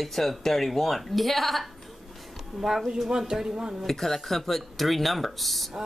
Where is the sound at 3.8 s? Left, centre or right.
Centre.